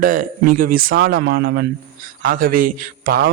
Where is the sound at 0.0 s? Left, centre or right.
Right.